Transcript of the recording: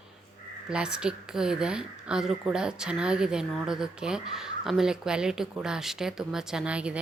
Plastic ಇದೆ, ಆದರೂ ಕೂಡ ಚೆನ್ನಾಗಿದೆ ನೋಡೋದಕ್ಕೆ. ಆಮೇಲೆ ಕ್ವಾಲಿಟಿ ಕೂಡ ಅಷ್ಟೇ ತುಂಬ ಚೆನ್ನಾಗಿದೆ.